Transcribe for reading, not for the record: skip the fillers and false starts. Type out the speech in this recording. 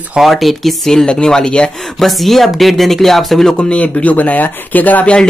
Hot 8 की cell लगने वाली है। बस ये अपडेट देने के लिए आप सभी लोगों ने ये वीडियो बनाया कि अगर आप यार।